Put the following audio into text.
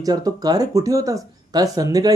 विचारतो, का रे, कुठे होतास काल संध्याकाळी?